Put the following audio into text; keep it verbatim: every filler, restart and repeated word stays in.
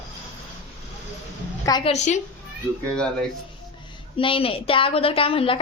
काय करशील? झुकेगा नाही. नाही नाही, त्या अगोदर काय म्हणला?